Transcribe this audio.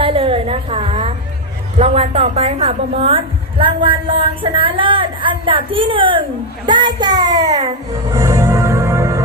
ได้เลยนะคะ รางวัลต่อไปค่ะปมอสรางวัลรองชนะเลิศอันดับที่1ได้แก่